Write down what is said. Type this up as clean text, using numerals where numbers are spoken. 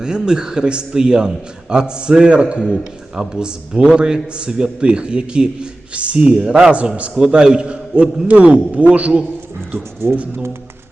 Окремих християн, а церкву або збори святих, які всі разом складають одну Божу духовну